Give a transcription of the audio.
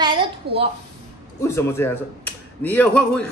买的土。为什么这样说？你要放会。